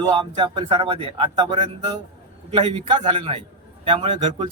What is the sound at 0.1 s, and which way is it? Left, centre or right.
Speech, centre.